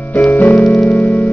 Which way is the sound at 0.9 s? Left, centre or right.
Left.